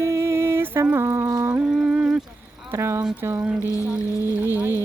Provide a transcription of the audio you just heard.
สมอง ตรองจงดี